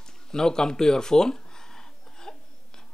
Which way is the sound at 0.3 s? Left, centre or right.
Centre.